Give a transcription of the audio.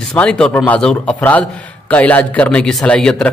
जिस्मानी तौर पर माजूर अफराद का इलाज करने की सलाहियत।